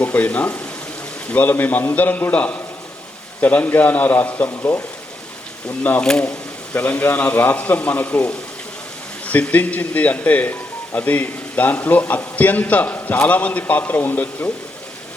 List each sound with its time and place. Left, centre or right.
0.0 s a man's voice: left
4.4 s speech: left
6.0 s speech: centre
6.7 s speech: left